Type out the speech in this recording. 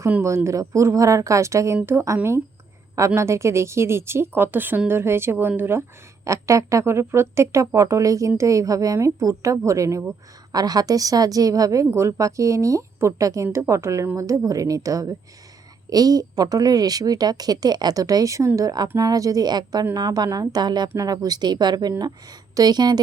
দেখুন বন্ধুরা, পুর ভরার কাজটা কিন্তু আমি আপনাদেরকে দেখিয়ে দিচ্ছি কত সুন্দর হয়েছে বন্ধুরা। একটা একটা করে প্রত্যেকটা পটলেই কিন্তু এইভাবে আমি পুরটা ভরে নেব। আর হাতের সাহায্যে এইভাবে গোল পাকিয়ে নিয়ে পুরটা কিন্তু পটলের মধ্যে ভরে নিতে হবে। এই পটলের রেসিপিটা খেতে এতটাই সুন্দর, আপনারা যদি একবার না বানান তাহলে আপনারা বুঝতেই পারবেন না। তো এখানে।